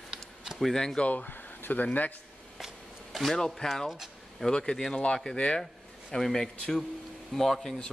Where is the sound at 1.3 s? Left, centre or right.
Left.